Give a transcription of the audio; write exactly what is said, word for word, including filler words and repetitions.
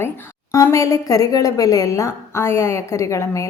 ಆಮೇಲೆ ಕರಿಗಳ ಬೆಲೆ ಎಲ್ಲ ಆಯಾಯ ಕರಿಗಳ ಮೇಲೆ.